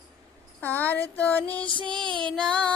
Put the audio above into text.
আর তো নিশি।